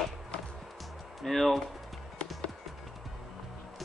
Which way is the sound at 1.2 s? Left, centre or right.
Centre.